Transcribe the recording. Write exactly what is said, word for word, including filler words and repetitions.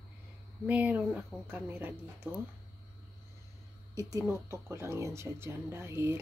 Meron akong camera dito. Itinutok ko lang yan siya dyan dahil